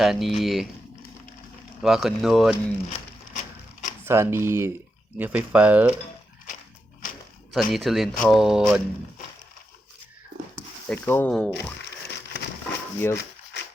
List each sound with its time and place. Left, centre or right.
0.0 s speech: centre
1.8 s speech: centre
2.9 s a sound: left
4.0 s speech: centre
7.5 s speech: centre
10.8 s speech: centre
11.8 s a sound: left